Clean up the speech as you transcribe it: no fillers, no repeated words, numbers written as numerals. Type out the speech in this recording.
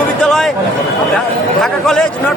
বিশ্ববিদ্যালয়, ঢাকা কলেজ।